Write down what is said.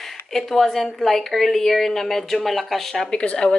It wasn't like earlier na medyo malakas siya because I was